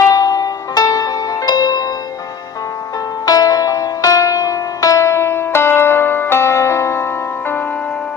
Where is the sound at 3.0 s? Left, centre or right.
Left; by 8.0 s centre.